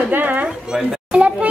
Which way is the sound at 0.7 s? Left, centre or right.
Right.